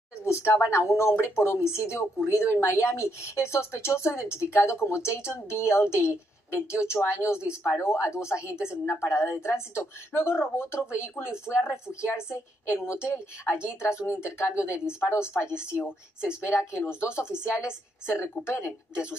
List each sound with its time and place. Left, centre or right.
0.2 s speech: left
11.6 s speech: centre
12.1 s speech: left
16.4 s speech: left